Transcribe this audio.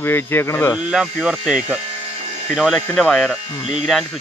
ഉപയോഗിച്ചേക്കണത്? എല്ലാം പ്യുവർ തേക്ക്, ഫിനോലെക്സിന്റെ വയർ, ലീഗ്രാൻഡ്.